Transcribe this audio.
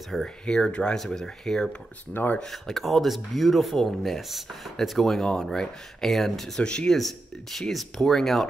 Her hair, dries it with her hair, pours nard, like all this beautifulness that's going on, right? And so she is pouring out.